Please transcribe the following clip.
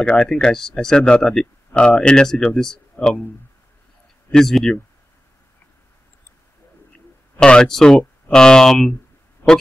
I think I said that at the earlier stage of this video. All right, so.